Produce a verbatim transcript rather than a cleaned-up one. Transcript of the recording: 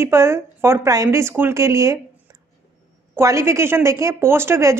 Principal for primary school के लिए qualification देखें, पोस्ट ग्रेजुएशन।